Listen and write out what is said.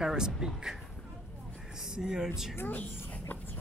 Cherries Peak. Sea urchins.